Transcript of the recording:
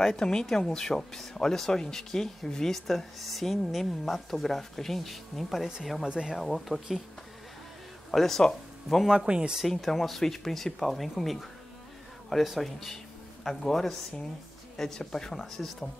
Praia também tem alguns shoppings. Olha só, gente, que vista cinematográfica. Gente, nem parece real, mas é real. Ó, tô aqui. Olha só, vamos lá conhecer então a suíte principal. Vem comigo. Olha só, gente. Agora sim é de se apaixonar. Vocês estão